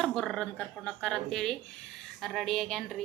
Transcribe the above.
ಬುರ್ರ ಅಂತ ಕರ್ಕೊಂಡು ಹೋಕ್ಕಾರ ಅಂತೇಳಿ ರೆಡಿ ಆಗ್ಯಾನ್ರಿ.